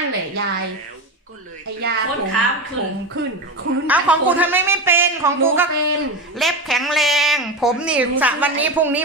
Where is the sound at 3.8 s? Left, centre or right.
Centre.